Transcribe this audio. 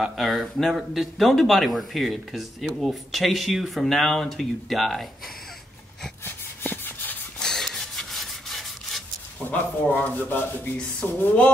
Or never, just don't do body work, period, because it will chase you from now until you die. Well, my forearm's about to be swollen.